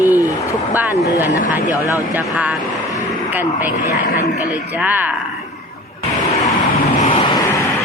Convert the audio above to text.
มีทุกบ้านเรือนนะคะ เดี๋ยวเราจะพา กันไปขยายพันธุ์กันเลยจ้า